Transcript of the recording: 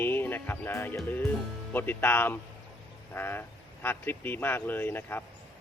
นี้นะครับนะอย่าลืมกดติดตาม นะถ้าคลิปดีมากเลยนะครับ